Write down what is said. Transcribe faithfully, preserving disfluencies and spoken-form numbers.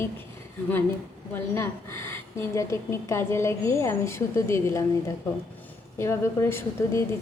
মানে বল না, Ninja technique কাজে লাগিয়ে আমি সুতো দিয়ে দিলাম। এই দেখো, এভাবে করে সুতো দিয়ে দিচ্ছি।